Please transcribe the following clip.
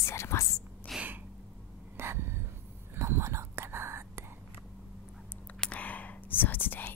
やります。何のものかなって。So today.